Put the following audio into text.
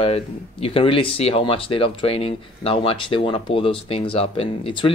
You can really see how much they love training and how much they want to pull those things up, and it's really